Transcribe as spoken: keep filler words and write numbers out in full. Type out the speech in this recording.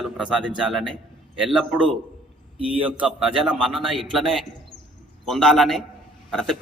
ప్రసాదించాలని, ఎల్లప్పుడూ ఈ యొక్క ప్రజల మన్నన ఇట్లనే పొందాలని ప్రతి.